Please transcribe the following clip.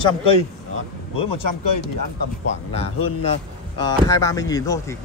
100 cây. Đó. Với 100 cây thì ăn tầm khoảng là hơn 20-30 nghìn thôi. Thì.